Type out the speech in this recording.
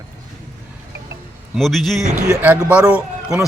মোদিজি কি একবারও কোনো